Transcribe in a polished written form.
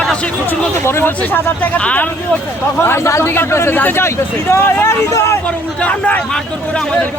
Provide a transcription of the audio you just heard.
সে খুশির মধ্যে ভরে ফেলছে। আর তখন আমরা নিতে যাই, উল্টা মারধর করে আমাদের।